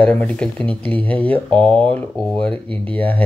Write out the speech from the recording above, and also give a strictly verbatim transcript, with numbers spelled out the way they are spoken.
Paramedical की निकली है, ये ऑल ओवर इंडिया है।